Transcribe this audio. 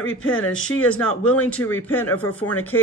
Repent, and she is not willing to repent of her fornication.